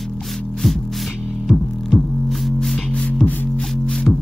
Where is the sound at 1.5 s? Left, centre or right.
Centre.